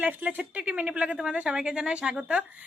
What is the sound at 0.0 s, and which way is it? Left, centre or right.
A woman's voice, right.